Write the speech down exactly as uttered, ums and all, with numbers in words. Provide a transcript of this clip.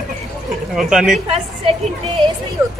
होता नहीं। First second day ऐसा ही होता।